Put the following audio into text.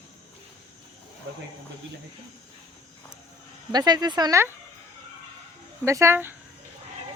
बसायचं सोना, बसा.